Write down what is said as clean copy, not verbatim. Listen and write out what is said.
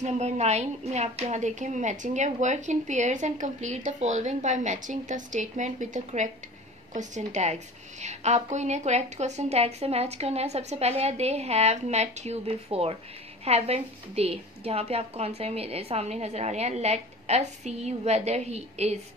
Number 9 में आप यहाँ देखें, मैचिंग है। Work in pairs and complete the following by matching the statement with the correct question tags. आपको इन्हें correct question tag से मैच करना है। सबसे पहले है, they have met you before, haven't they? यहाँ पे आपको आंसर मेरे सामने नजर आ रहे हैं। Let us see whether he is।